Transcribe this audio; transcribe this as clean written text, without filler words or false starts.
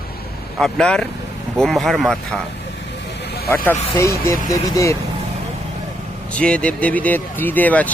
আপনার ব্রহ্মার মাথা, অর্থাৎ সেই দেবদেবীদের, যে দেবদেবীদের ত্রিদেব আছে।